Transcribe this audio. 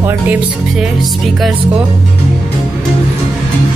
और टेप्स से स्पीकर्स को।